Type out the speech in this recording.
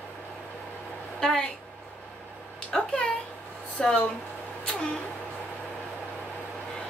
Like, okay. So.